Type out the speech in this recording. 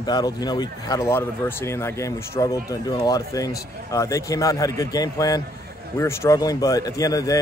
Battled, you know, we had a lot of adversity in that game. We struggled doing a lot of things. They came out and had a good game plan. We were struggling, but at the end of the day,